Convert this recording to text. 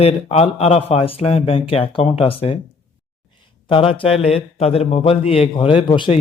আল আরাফাহ ইসলামী ব্যাংকে অ্যাকাউন্ট আছে, তারা চাইলে তাদের মোবাইল দিয়ে ঘরে বসেই।